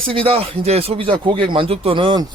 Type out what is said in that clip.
습니다. 이제 소비자 고객 만족도는.